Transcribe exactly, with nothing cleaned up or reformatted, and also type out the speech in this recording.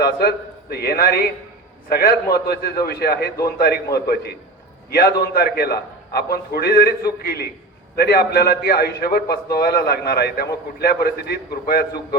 असेल तर येणारी सगळ्यात महत्वाचा जो विषय आहे, दोन तारीख महत्वाची. या दोन तारखेला आपण थोडी जरी चूक केली तरी आपल्याला ती आयुष्यभर पस्तावायला लागणार आहे. त्यामुळे कुठल्या परिस्थितीत कृपया चूक करू.